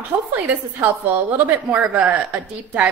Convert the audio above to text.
Hopefully this is helpful, a little bit more of a deep dive.